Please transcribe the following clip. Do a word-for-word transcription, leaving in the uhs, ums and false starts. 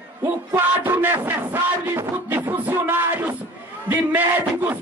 O quadro necessário de funcionários, de médicos.